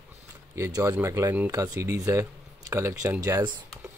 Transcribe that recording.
ये जॉर्ज मैकलाइन का सीडीज़ है, कलेक्शन जैज़।